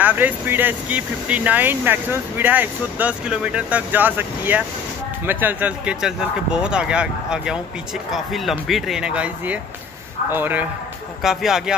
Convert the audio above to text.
Average speed है इसकी 59, maximum speed है 110 किलोमीटर तक जा सकती है। मैं चल चल के बहुत आगे आ गया हूँ। पीछे काफ़ी लंबी ट्रेन है गाइस ये, और काफ़ी आगे।